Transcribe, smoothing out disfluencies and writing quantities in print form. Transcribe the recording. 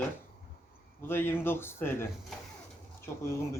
Bu da 29 TL. Çok uygun bir